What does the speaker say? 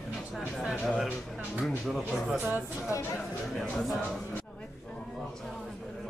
Spas.